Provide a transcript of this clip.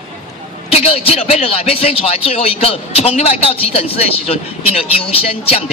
结果这个欲落来欲生出来最后一个，冲入来到急诊室的时阵，𪜶就优先占。